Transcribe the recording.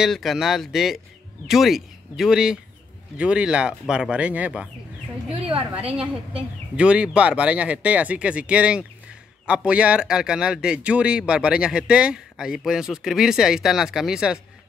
El canal de Yuri la Barbareña, Eva. Sí, soy Yuri Barbareña GT. Yuri Barbareña GT, así que si quieren apoyar al canal de Yuri Barbareña GT, ahí pueden suscribirse, ahí están las camisas.